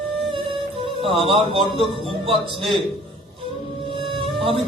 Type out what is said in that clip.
আমার বড্ড ঘুম পাচ্ছে, আমি।